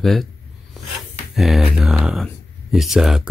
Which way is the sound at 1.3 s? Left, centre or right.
Centre.